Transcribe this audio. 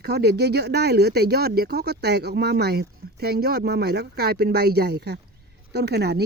เขาเด็ดเยอะๆได้เหลือแต่ยอดเดี๋ยวเขาก็แตกออกมาใหม่ แทงยอดมาใหม่แล้วก็กลายเป็นใบใหญ่ค่ะ ต้นขนาดนี้